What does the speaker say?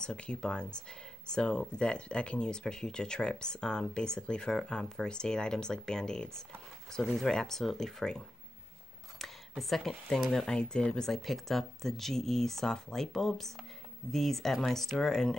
Coupons so that I can use for future trips, basically for first aid items like Band-Aids. So these were absolutely free. The second thing that I did was I picked up the GE soft light bulbs. These at my store, and